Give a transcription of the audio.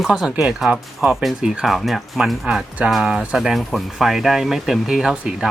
ข้อสังเกตครับ พอเป็นสีขาวเนี่ยมันอาจจะแสดงผลไฟได้ไม่เต็มที่เท่าสีดำ